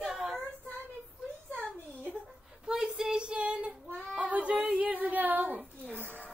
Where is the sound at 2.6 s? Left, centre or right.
Centre.